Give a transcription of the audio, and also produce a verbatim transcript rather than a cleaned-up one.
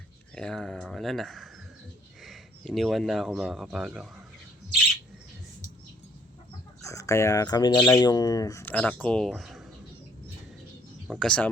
Kaya wala na. Iniwan na ako, mga kapagaw. Kaya kami na lang yung anak ko magkasama.